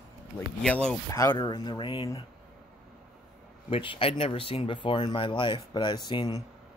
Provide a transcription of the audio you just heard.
Like yellow powder in the rain, which I'd never seen before in my life, but I've seen